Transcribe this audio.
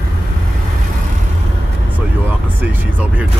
So you all can see she's over here doing.